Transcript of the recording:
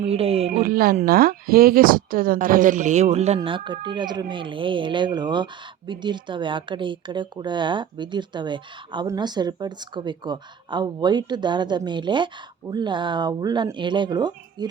Video ಹುಲ್ಲನ್ನು ಹೇಗೆ ಸುತ್ತೋದಂತ, ದಾರದಲ್ಲಿ ಹುಲ್ಲನ್ನು ಕಟ್ಟಿರೋದ್ರ ಮೇಲೆ ಎಳೆಗಳು ಬಿದ್ದಿರ್ತವೆ, ಆ ಕಡೆ ಈ ಕಡೆ ಕೂಡ ಬಿದ್ದಿರ್ತವೆ. ಅವನ್ನ ಸರಿಪಡಿಸ್ಕೋಬೇಕು. ಆ ವೈಟ್ ದಾರದ ಮೇಲೆ ಹುಲ್ಲಿನ ಎಳೆಗಳು.